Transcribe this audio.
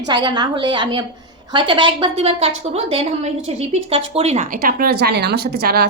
জায়গা না হলে আমি হয়তো বা একবার দুবার কাজ করবো, দেন আমি হচ্ছে রিপিট কাজ করি না, এটা আপনারা জানেন আমার সাথে যারা।